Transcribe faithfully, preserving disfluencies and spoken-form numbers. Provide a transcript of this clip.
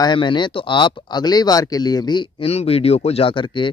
है मैंने, तो आप अगली बार के लिए भी इन वीडियो को जा कर के।